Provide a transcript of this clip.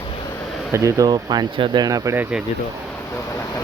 હજુ તો 5-6 દરણા પડ્યા છે. હજુ તો અડધો કલાક.